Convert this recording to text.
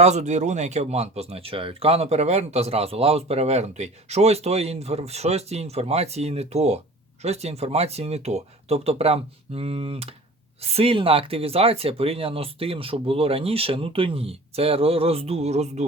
Зразу дві руни, які обман позначають. Кано перевернута зразу, Лагус перевернутий. Щось цій інформації не то. Щось цій інформації не то. Тобто, прям сильна активізація порівняно з тим, що було раніше, ну то ні. Це роздуто.